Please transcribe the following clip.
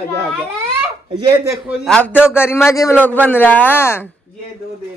ये देखो जी। अब तो गरिमा के व्लॉग बन रहा है। ये दो।